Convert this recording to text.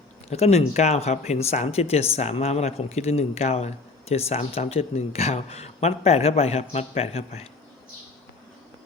แล้วก็ 19 ครับ เห็น 3773 มาเมื่อไหร่ผมคิดถึง19นะ73 37 19 มัด 8 เข้าไปครับ มัด 8 เข้าไป